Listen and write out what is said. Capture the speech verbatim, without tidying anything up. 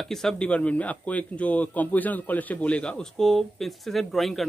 बाकी सब डिपार्टमेंट में आपको एक जो कॉम्पोजिशन कॉलेज से बोलेगा उसको पेंसिल से सिर्फ ड्राइंग करना।